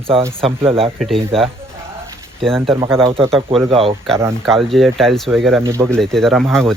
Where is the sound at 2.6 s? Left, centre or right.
Centre.